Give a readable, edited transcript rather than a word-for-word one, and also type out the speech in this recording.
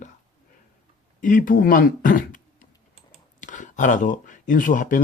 이 부분만 알아도 인수합병.